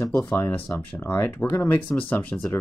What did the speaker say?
Simplify an assumption, all right? We're going to make some assumptions that are